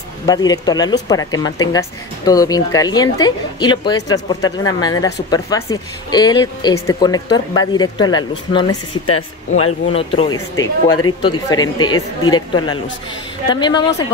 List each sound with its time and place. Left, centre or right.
0.3 s speech: centre
9.0 s speech: left
9.9 s speech: centre